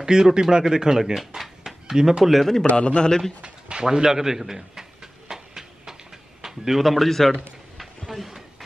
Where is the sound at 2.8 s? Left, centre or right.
Left.